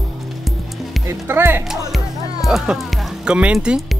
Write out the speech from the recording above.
E 3. Commenti?